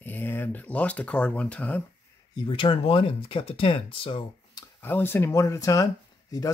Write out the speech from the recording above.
And lost a card one time. He returned one and kept the 10. So I only send him one at a time. He does.